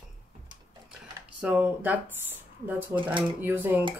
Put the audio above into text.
So that's what I'm using.